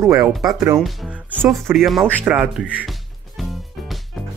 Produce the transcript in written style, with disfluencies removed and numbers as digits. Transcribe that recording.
Cruel patrão, sofria maus tratos.